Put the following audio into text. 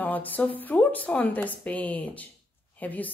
Lots of fruits on this page. Have you